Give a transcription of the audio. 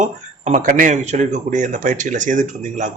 நம்ம கண்ணையை சொல்லியிருக்கக்கூடிய இந்த பயிற்சிகளை செய்துட்டு வந்தீங்களா?